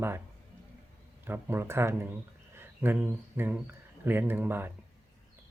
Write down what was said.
บาท ครับมูลค่าหนึ่ง เงินหนึ่งเหรียญ1 บาท